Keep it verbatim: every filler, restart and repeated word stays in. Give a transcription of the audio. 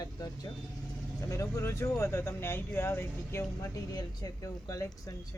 કરજો. તમે રૂબરૂ જુઓ તો તમને આઈડિયા આવે કે કેવું મટીરિયલ છે, કેવું કલેક્શન છે.